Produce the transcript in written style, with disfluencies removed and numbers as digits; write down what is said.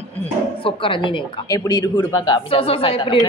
そっから2年か。エイプリルフールバカみたいな。そうそうそう、エイプリル。